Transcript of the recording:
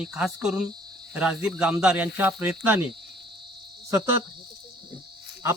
खास करून राजदीप जामदार यांच्या प्रयत्नाने सतत.